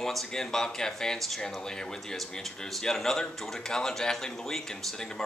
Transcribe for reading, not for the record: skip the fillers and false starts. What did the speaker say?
Once again, Bobcat fans, Chandler Lee here with you as we introduce yet another Georgia College Athlete of the Week. And sitting to my